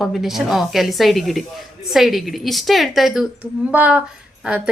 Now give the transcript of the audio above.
Combination. Okay, ಅಲ್ಲಿ ಸೈಡಿಗಿಡಿ, ಸೈಡಿಗಿಡಿ. ಇಷ್ಟೇ ಹೇಳ್ತಾ ಇದ್ದು. ತುಂಬ.